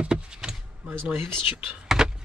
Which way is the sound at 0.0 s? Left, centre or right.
Right.